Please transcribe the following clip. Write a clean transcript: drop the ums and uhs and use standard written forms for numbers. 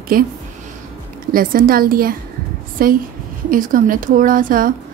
के लहसुन डाल दिया है, सही। इसको हमने थोड़ा सा।